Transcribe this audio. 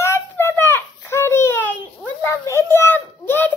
Gate पे खड़ी है, मतलब इंडिया गेट।